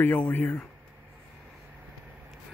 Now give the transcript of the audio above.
Over here.